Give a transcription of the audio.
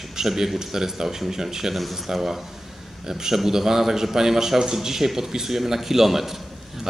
Przebiegu 487 została przebudowana. Także panie marszałku, dzisiaj podpisujemy na kilometr.